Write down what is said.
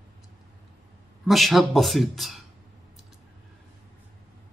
مشهد بسيط.